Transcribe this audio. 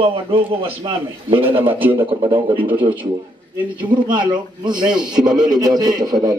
Wadogo wasimame. Mine na matindo kod madongo duto te ochung'. Ni chunguru malo mondo. Simameni nyote tafadhali.